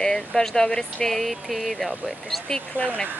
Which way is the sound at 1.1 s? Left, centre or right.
Centre.